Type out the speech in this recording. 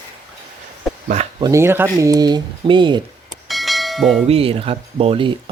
มาวันนี้นะครับมีมีด โบวี่นะครับโบลี่